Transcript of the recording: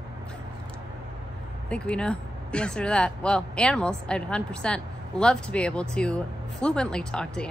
I think we know the answer to that. Well, animals, I'd 100% love to be able to fluently talk to